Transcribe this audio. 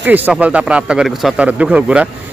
सफलता प्राप्त गरेको छ। तर दुःखको कुरा।